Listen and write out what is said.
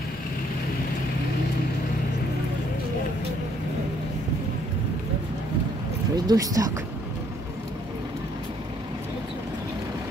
Пройдусь так.